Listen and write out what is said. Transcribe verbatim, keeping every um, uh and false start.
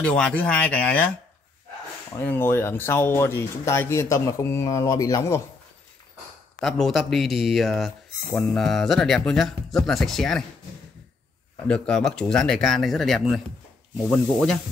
Điều hòa thứ hai cả nhà nhé. Ngồi ở sau thì chúng ta cứ yên tâm là không lo bị nóng rồi. Táp lô táp đi thì còn rất là đẹp luôn nhá, rất là sạch sẽ này. Được bác chủ dán đề can này rất là đẹp luôn này, màu vân gỗ nhá.